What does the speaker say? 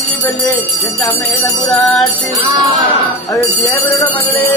എന്റെ അമ്മയെ തമ്പുരാട്ടി, അത് ദേവരുടെ മകളെ.